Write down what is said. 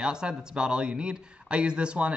Outside, that's about all you need. I use this one.